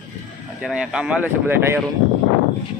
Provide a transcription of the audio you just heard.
અત્યારે અહીંયા કામ હાલે છે બધા ટાયરોનું.